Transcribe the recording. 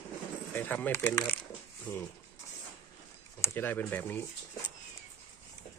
ใครทำไม่เป็นครับ นี่ มันก็จะได้เป็นแบบนี้